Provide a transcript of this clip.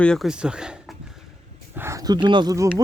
Якось так. Тут у нас у двох.